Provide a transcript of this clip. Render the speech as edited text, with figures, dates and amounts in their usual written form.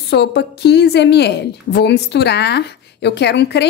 Sopa 15 ml. Vou misturar. Eu quero um creme.